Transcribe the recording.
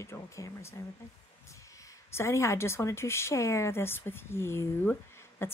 Digital cameras and everything. So anyhow, I just wanted to share this with you. That's